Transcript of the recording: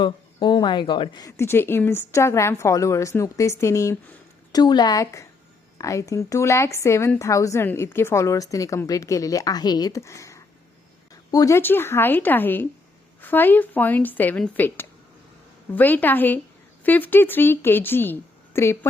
Oh my God, तिचे Instagram followers नुकतेच तिने 2 lakh, I think 2,07,000 इतके फॉलोअर्स तिने कंप्लीट केलेले आहेत. पूजाची हाईट आहे 5.7 फीट, वेट आहे 53 kg, 53.